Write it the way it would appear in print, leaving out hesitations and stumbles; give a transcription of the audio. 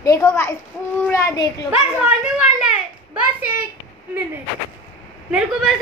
देखो गाइस पूरा देख लो, बस होने वाला है, बस एक मिनट मेरे को बस।